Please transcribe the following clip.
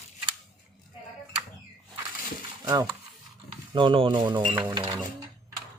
อ้าว no no no no no no no.